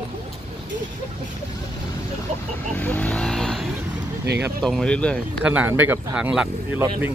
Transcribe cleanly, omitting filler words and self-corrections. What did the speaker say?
นี่ครับตรงไปเรื่อยๆขนานไปกับทางหลักที่รถวิ่ง